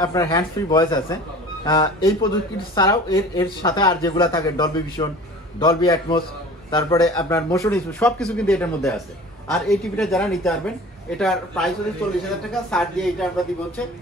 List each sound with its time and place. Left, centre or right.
0.0 s a man's voice: centre
12.7 s a woman's voice: centre